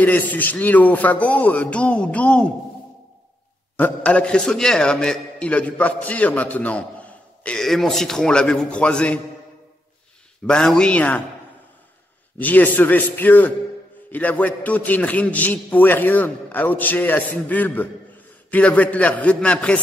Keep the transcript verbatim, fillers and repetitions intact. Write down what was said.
Il est su l'île au fagot, d'où, d'où? À la Cressonnière, mais il a dû partir maintenant. Et, et mon citron, l'avez-vous croisé? Ben oui, hein. J'y ai ce vespieux. Il avoit toute une rinji poérieux à Oche, à Sinbulbe. Puis il avait l'air rudement pressé.